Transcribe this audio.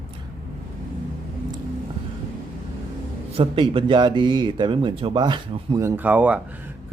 สติปัญญาดีแต่ไม่เหมือนชาวบ้าน เมืองเขาอ่ะ